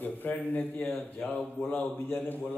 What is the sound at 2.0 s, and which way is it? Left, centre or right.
Speech, left.